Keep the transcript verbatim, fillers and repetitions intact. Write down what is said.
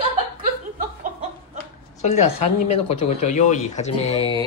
それではさんにんめのこちょこちょ用意始め。